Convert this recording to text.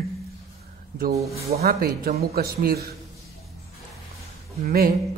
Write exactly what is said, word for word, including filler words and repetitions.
जो वहाँ पे जम्मू कश्मीर में।